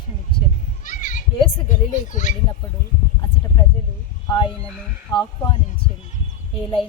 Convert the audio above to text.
ఇచ్చెను. యేసు గలిలయకు వెళ్ళినప్పుడు అచట ప్రజలు ఆయనను ఆహ్వానించిరి. ఏలైనా.